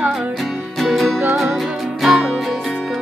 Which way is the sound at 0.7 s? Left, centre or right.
Centre.